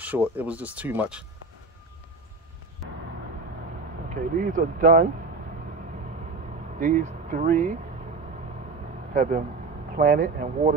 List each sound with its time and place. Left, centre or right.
0.0 s speech: centre
4.1 s speech: right
6.8 s speech: right
9.1 s speech: right